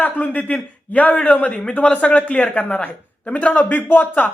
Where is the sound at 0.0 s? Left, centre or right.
Left.